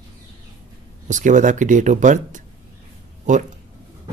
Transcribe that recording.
उसके बाद आपकी date of birth और।